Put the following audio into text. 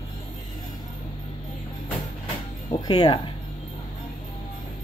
โอเคอะ